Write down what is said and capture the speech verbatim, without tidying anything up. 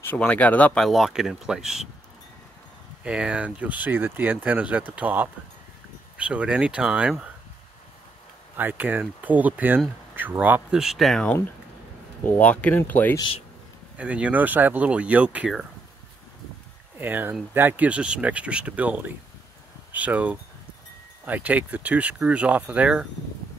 So when I got it up, I lock it in place. And you'll see that the antenna's at the top. So at any time, I can pull the pin, drop this down, lock it in place, and then you'll notice I have a little yoke here. And that gives it some extra stability. So I take the two screws off of there,